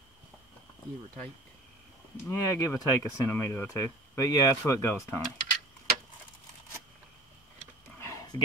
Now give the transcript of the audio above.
Give or take. Yeah, give or take a centimeter or two. But yeah, that's what goes, Tony.